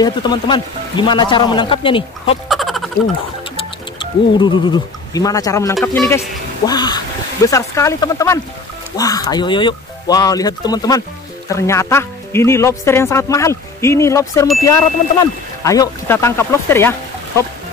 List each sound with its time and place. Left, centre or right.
0.0 s speech: centre
2.4 s a sound: centre
3.5 s speech: centre